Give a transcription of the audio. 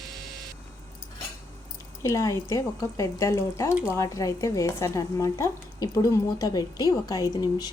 ఇలా అయితే ఒక పెద్ద లోట వాటర్ అయితే వేసాను అనమాట. ఇప్పుడు మూత పెట్టి ఒక 5 నిమిషాలు.